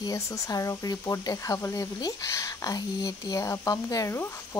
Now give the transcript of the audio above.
আছোঁ ছাৰক ৰিপৰ্ট দেখাবলৈ বুলি। আহি এতিয়া পামগৈ আৰু।